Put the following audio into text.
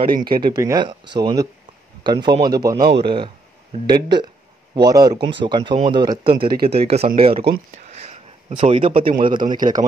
முன்னாடி நீங்கள் கேட்டிருப்பீங்க. ஸோ வந்து கன்ஃபார்மாக வந்து பார்த்தா ஒரு டெட் வாராக இருக்கும். ஸோ கன்ஃபார்மாக வந்து ரத்தம் தெறிக்க தெறிக்க சண்டையாக இருக்கும். ஸோ இதை பற்றி உங்களுக்கு வந்து கீழே.